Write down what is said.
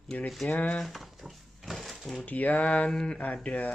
Unitnya. Kemudian ada